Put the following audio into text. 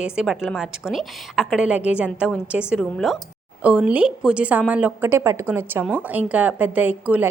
చేసి బట్టలు మార్చుకుని అక్కడే లగేజ్ అంతా ఉంచేసి రూమ్లో ఓన్లీ పూజ సామాన్లు ఒక్కటే పట్టుకుని వచ్చాము. ఇంకా పెద్ద ఎక్కువ.